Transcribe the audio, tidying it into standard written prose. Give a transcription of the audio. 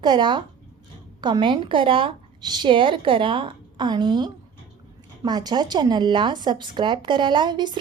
करा, कमेंट करा, शेअर करा आणि माझ्या चॅनलला सबस्क्राईब करायला विसरू.